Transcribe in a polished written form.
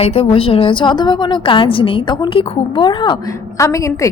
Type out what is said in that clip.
বাড়িতে বসে রয়েছে অথবা কোনো কাজ নেই, তখন কি খুব বোর হও? আমি কিন্তু।